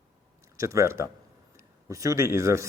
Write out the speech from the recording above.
Четверта. Усюди і за